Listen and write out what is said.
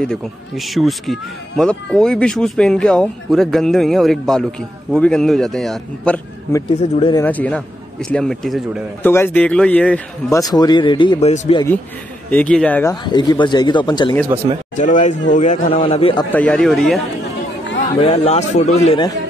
ये देखो ये शूज़ की, मतलब कोई भी शूज़ पहन के आओ पूरे गंदे होंगे, और एक बालों की वो भी गंदे हो जाते हैं यार, पर मिट्टी से जुड़े रहना चाहिए ना, इसलिए हम मिट्टी से जुड़े हुए हैं। तो गाइस देख लो ये बस हो रही है रेडी, ये बस भी आ गई, एक ही जाएगा, एक ही बस जाएगी, तो अपन चलेंगे इस बस में। चलो गाइस हो गया खाना वाना भी, अब तैयारी हो रही है। भैया लास्ट फोटोज ले रहे हैं।